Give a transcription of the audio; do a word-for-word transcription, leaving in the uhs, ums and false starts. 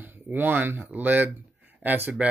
One lead acid battery.